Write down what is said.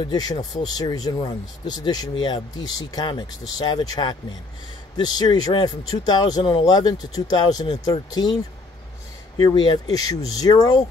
Edition of full series and runs. This edition we have DC Comics, The Savage Hawkman. This series ran from 2011 to 2013. Here we have issue 0.